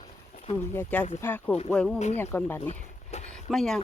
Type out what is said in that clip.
ยายจ๋าสิพาโค้งอวยงูเมียก่อนบัดนี้ มาย่าง